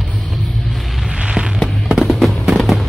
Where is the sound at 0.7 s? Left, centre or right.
Centre.